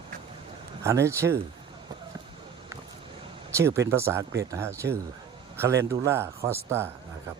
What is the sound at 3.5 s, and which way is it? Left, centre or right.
Speech, centre.